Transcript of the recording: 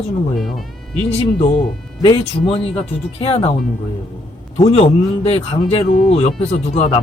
주는 거예요. 인심도 내 주머니가 두둑해야 나오는 거예요. 돈이 없는데 강제로 옆에서 누가